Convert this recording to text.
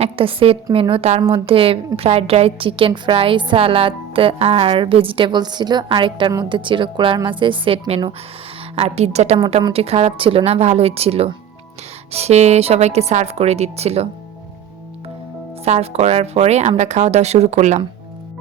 একটা set menu, তার মধ্যে fried rice, chicken fry, salad আর ভেজিটেবলস ছিল। আরেকটার মধ্যে ছিল কোরাল মাছের সেট মেনু। আর পিৎজাটা মোটামুটি খারাপ ছিল না, ভালোই ছিল। সে সবাইকে সার্ভ করে দিচ্ছিল। সার্ভ করার পরে আমরা খাওয়া দাওয়া শুরু করলাম।